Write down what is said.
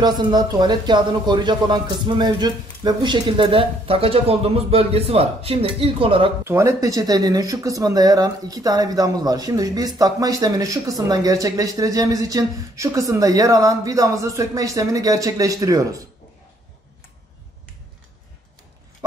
Şurasında tuvalet kağıdını koruyacak olan kısmı mevcut ve bu şekilde de takacak olduğumuz bölgesi var. Şimdi ilk olarak tuvalet peçeteliğinin şu kısmında yer alan iki tane vidamız var. Şimdi biz takma işlemini şu kısımdan gerçekleştireceğimiz için şu kısımda yer alan vidamızı sökme işlemini gerçekleştiriyoruz.